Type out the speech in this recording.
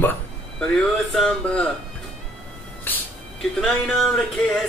अरे ओ सांबा, कितना इनाम रखे है?